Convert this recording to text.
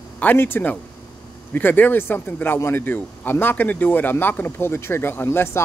I need to know, because there is something that I want to do. I'm not going to do it. I'm not going to pull the trigger unless